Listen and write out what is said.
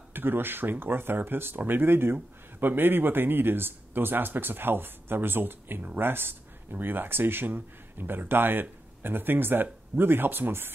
To go to a shrink or a therapist, or maybe they do, but maybe what they need is those aspects of health that result in rest, in relaxation, in better diet, and the things that really help someone.